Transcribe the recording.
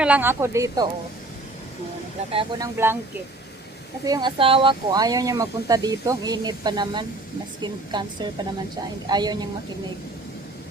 Lang ako dito, oh. Oh, naglakay ako ng blanket. Kasi yung asawa ko, ayaw niya magpunta dito. Ang init pa naman. Mas skin cancer pa naman siya. Ayaw niyang makinig.